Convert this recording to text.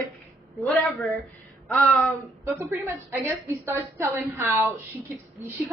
Whatever. But so pretty much, I guess he starts telling how she